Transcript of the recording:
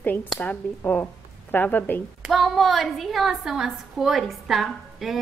Sabe? Ó, trava bem. Bom, amores, em relação às cores, tá?